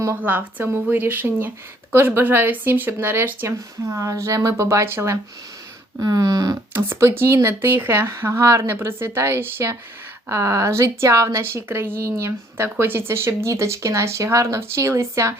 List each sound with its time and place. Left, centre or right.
0.2 s speech: right
6.0 s a sound: right
6.7 s speech: right